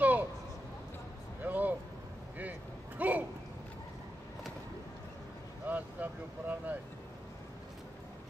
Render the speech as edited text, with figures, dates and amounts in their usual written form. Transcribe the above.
Elo i tu! Na sablju poravnaj.